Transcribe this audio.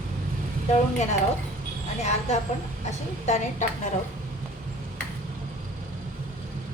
दळून घेणार आहोत आणि अर्धा आपण असे दाणे टाकणार आहोत.